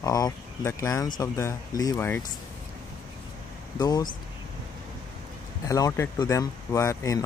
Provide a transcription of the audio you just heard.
Of the clans of the Levites, those allotted to them were in